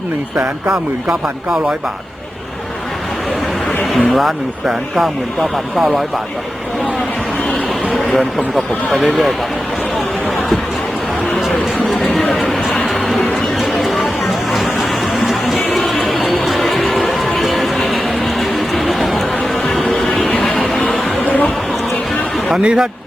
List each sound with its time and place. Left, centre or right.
0.3 s speech: centre
4.1 s speech: centre
8.1 s speech: centre
11.3 s a sound: centre
15.2 s music: centre
17.2 s a sound: centre
19.8 s music: centre
20.4 s a sound: centre
22.6 s speech: centre